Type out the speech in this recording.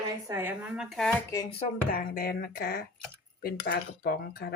ใส่อันนั้นนะคะ แกงส้มต่างแดนนะคะ เป็นปลากระป๋องค่ะ